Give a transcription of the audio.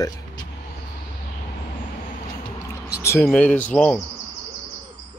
It's 2 meters long.